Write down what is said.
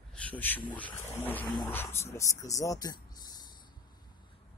Що ще можу розказати?